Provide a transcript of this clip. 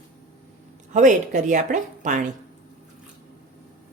હવે એડ કરીએ આપણે પાણી.